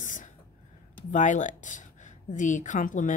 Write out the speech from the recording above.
Violet, the complementary.